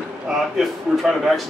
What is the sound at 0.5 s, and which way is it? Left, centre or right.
Speech, centre.